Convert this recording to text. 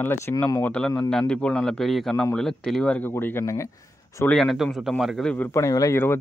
நல்ல சின்ன முகத்தில் நந்தி போல் நல்ல பெரிய கண்ணாமூலையில் தெளிவாக இருக்கக்கூடிய கண்ணுங்க. சுழி அனைத்தும் சுத்தமாக இருக்குது. விற்பனை விலை.